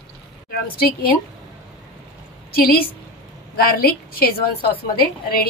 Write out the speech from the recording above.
Drumstick in chilli garlic Schezwan सॉसमध्ये ready.